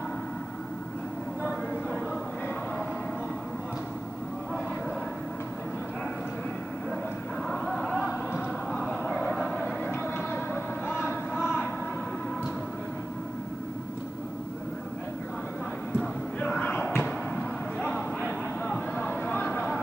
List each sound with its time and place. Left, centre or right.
7.4 s vehicle: centre
10.1 s vehicle: left
11.0 s vehicle: centre
16.3 s a sound: centre